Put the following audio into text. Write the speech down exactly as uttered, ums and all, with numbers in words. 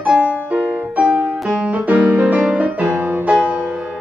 (no speech)